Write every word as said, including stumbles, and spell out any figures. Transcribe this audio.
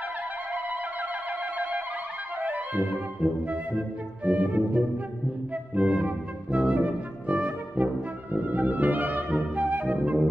(no speech)